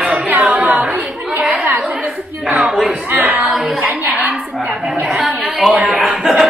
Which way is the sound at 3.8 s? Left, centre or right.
Right.